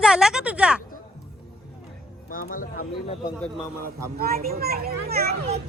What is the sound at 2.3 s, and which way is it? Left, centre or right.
Speech, left.